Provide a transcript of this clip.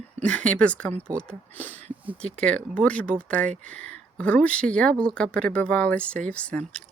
І без компота. Тільки борщ був, та й груші, яблука перебивалися і все.